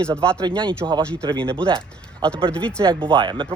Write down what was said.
За 2-3 дня нічого вашій траві не буде. А тепер дивіться, як буває. Ми